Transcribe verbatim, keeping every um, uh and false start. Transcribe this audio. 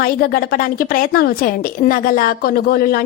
హాయిగా గడపడానికి ప్రయత్నాలు చేయండి. నగల కొనుగోలు.